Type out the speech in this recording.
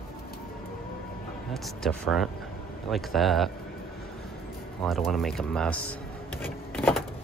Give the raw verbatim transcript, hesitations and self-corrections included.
That's different. I like that. Well, I don't want to make a mess.